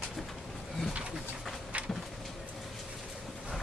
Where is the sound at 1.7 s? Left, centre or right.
Right.